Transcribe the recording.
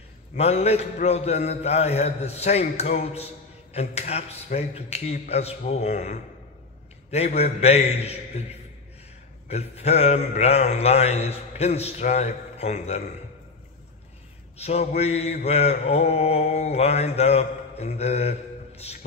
My little brother and I had the same coats and caps made to keep us warm. They were beige with firm brown lines pinstripe on them. So we were all lined up in the